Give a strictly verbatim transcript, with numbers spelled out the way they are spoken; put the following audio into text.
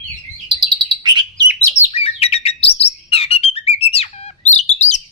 (no speech)